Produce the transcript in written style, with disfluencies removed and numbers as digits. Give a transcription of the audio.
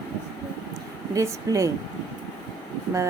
Display. बघा.